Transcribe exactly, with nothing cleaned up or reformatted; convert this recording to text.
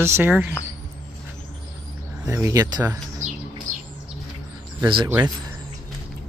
Here that we get to visit with.